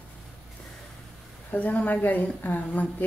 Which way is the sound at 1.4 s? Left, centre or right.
Left.